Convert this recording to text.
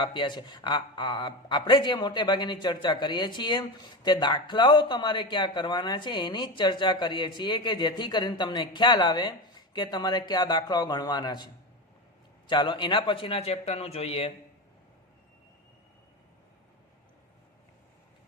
આપ્યા છે. આપણે જે મોટે ભાગેની ચર્ચા કરીએ છીએ તે દાખલાઓ તમારે ક્યાં કરવાના છે એની જ ચર્ચા કરીએ છીએ, કે જેથી કરીને તમને ખ્યાલ આવે કે તમારે કયા દાખલાઓ ગણવાના છે. ચાલો, એના પછીના ચેપ્ટરનું જોઈએ.